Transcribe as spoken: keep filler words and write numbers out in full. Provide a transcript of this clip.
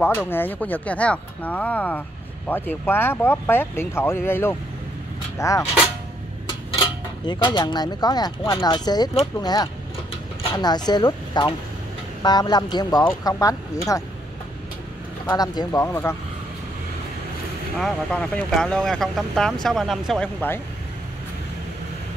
Bỏ đồ nghề như của Nhật nha, thấy không? Nó bỏ chìa khóa, bóp, bét, điện thoại đi đây luôn. Đã không? Chỉ có dàn này mới có nha, cũng en xê ích lút luôn nè. en xê lút cộng ba mươi lăm triệu bộ, không bánh vậy thôi. ba mươi lăm triệu bộ nha bà con. Đó, bà con nào có nhu cầu luôn nha, không tám tám sáu ba năm sáu bảy không bảy.